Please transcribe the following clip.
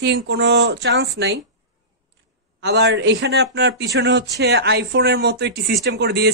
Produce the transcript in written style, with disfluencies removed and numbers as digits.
কোনো চান্স নাই। আবার এখানে আপনার পিছনে হচ্ছে আইফোনের মতো একটি সিস্টেম করে দিয়েছে।